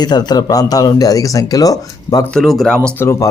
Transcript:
తదితర ప్రాంతాల నుండి అధిక సంఖ్యలో భక్తులు, గ్రామస్తులు.